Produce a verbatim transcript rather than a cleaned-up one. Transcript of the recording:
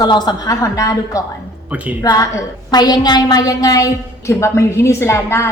เราลองสัมภาษณ์ Honda ดูก่อน โอเค ว่าเออไปยังไงมายังไงถึงแบบมาอยู่ที่นิวซีแลนด์ได้